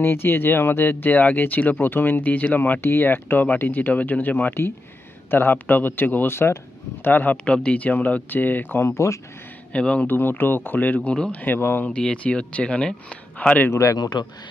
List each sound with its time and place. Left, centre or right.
0.0 s speech: left
7.4 s speech: centre; by 8.9 s left
8.9 s a man's voice: left
9.7 s speech: centre
10.0 s speech: left
11.8 s speech: centre
13.7 s a man's voice: left